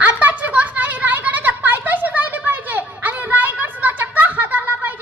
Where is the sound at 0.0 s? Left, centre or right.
Right.